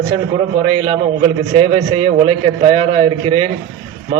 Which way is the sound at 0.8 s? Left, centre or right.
Right.